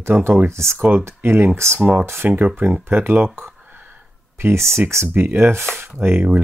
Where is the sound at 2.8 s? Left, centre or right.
Right.